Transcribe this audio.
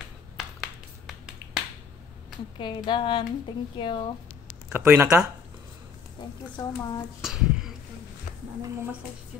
Okay, done. Thank you. Kapoy na ka? Thank you so much. Nanay mo massage.